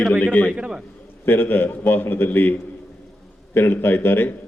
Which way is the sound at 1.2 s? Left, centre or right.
Left.